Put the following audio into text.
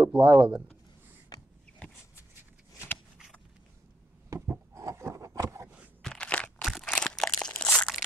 Blyleven.